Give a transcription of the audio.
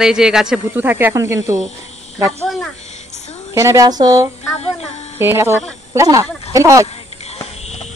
এই যে গাছে ভুতু থাকে এখন কিন্তু। খেয়ে নেবে, আসো। খেয়ে নেবে, আসো। না।